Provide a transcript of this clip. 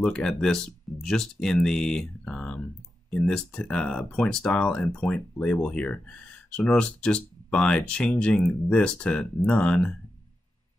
Look at this just in this point style and point label here. So notice just by changing this to none,